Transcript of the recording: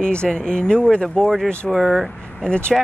And you knew where the borders were, and the